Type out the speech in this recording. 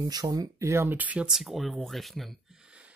Schon eher mit 40 Euro rechnen.